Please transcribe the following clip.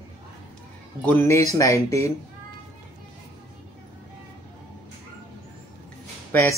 19 19।